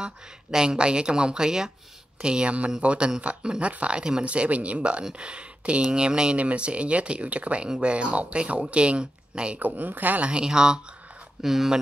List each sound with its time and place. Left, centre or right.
0.0 s speech: centre
2.2 s speech: right
4.3 s speech: right
9.6 s speech: right
10.2 s speech: right